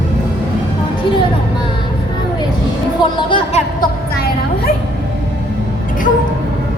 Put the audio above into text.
ตอนที่เดินออกมาข้างเวทีคนเราก็แอบตกใจนะว่าเฮ้ย เขา